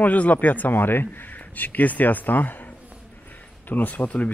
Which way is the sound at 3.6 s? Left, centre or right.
Left.